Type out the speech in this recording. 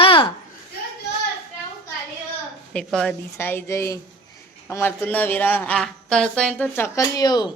હા, દેખો, દિશા આવી જઈ. અમાર તો નવીરા આ તરત તો ચકલીઓ.